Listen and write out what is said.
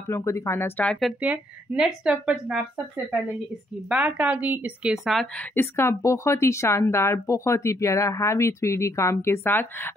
आप लोगों को दिखाना स्टार्ट करते हैं। नेक्स्ट स्टेप पर जनाब सबसे पहले ये इसकी बैक आ गई। इसके साथ इसका बहुत ही शानदार, बहुत ही प्यारा हैवी 3D काम के साथ।